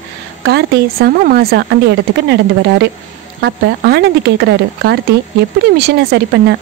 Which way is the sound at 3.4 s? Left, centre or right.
Right.